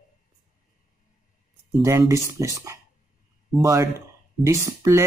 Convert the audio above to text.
Than displacement, but displacement.